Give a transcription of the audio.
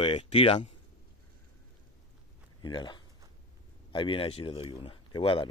Pues tiran. Mírala. Ahí viene, ahí si le doy una. Le voy a dar.